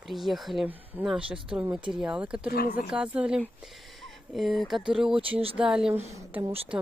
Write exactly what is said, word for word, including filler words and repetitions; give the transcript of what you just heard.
Приехали наши стройматериалы, которые мы заказывали, которые очень ждали, потому что